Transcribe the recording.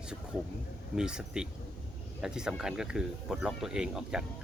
สุขุม มีสติ และที่สำคัญก็คือปลดล็อกตัวเองออกจาก